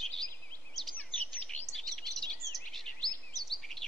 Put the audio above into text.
(no speech)